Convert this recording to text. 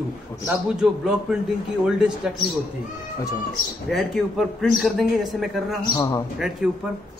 दाबू जो block printing की ओल्डेस्ट टेक्निक होती है। अच्छा। रेड के ऊपर प्रिंट कर देंगे जैसे मैं कर रहा हूँ। हाँ। रेड के ऊपर।